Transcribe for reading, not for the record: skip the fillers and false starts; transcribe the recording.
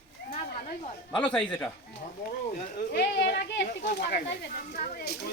না, ভালোই বড়। ভালো সাইজ এটা। এই এর আগে একটু বড়।